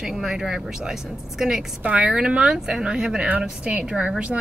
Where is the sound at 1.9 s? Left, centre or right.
Right.